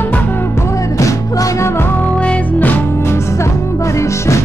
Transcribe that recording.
Mother would, like I've always known somebody should.